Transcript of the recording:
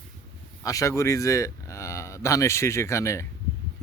আশা করি যে ধানের শীষ এখানে।